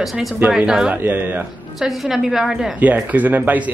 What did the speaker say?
So I need to write it down. Yeah, we know that. Yeah. So do you think that'd be a better idea? Yeah, because and then basically